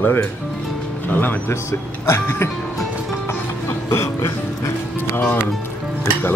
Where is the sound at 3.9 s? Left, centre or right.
Left.